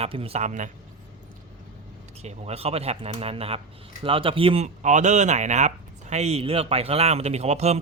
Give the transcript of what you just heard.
พิมพ์ซ้ำนะ โอเค ผมก็เข้าไปแท็บนั้นๆนะครับ เราจะพิมพ์ออเดอร์ไหนนะครับ ให้เลือกไปข้างล่างมันจะมีคำว่าเพิ่ม